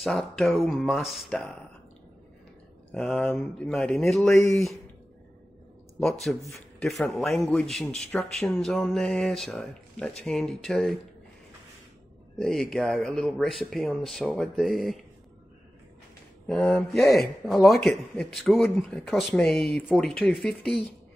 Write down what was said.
Sottomaster. Made in Italy. Lots of different language instructions on there, so that's handy too. There you go, a little recipe on the side there. Yeah, I like it. It's good. It cost me $42.50.